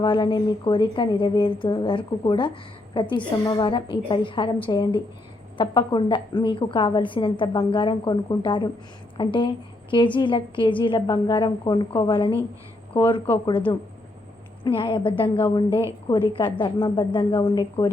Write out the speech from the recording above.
కావాలనే మీ కోరిక నెరవేరే వరకు కూడా ప్రతి సోమవారం ఈ పరిహారం చేయండి. తప్పకుండా మీకు కావలసినంత బంగారం కొనుక్కుంటారు. అంటే కేజీల కేజీల బంగారం కొనుక్కోవాలని కోరుకోకూడదు. న్యాయబద్ధంగా ఉండే కోరిక, ధర్మబద్ధంగా ఉండే కోరిక.